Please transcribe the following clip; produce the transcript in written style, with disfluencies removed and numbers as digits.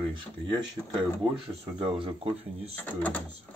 Крышка. Я считаю, больше сюда уже кофе не стоит.